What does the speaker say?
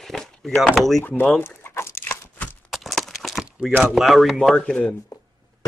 We got Malik Monk. We got Lauri Markkanen.